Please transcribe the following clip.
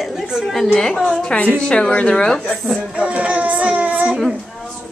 And Nick trying to show her the ropes.